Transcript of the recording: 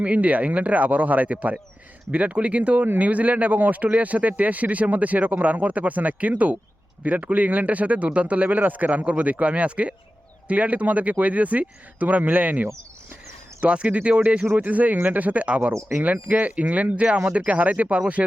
India ইংল্যান্ডের আবারও হারাইতে পারে। বিরাট কোহলি কিন্তু নিউজিল্যান্ড এবং অস্ট্রেলিয়ার সাথে টেস্ট সিরিজের মধ্যে সেরকম রান করতে পারছে না, কিন্তু বিরাট কোহলি ইংল্যান্ডের সাথে দুর্দান্ত লেভেলের আজকে রান করবো। দেখো, আমি আজকে ক্লিয়ারলি তোমাদেরকে কয়ে দিয়েছি, তোমরা মিলাই নিও। তো আজকে দ্বিতীয় ওডিআই শুরু হইতেছে ইংল্যান্ডের সাথে আবারও। ইংল্যান্ড যে আমাদেরকে হারাইতে পারবো সে।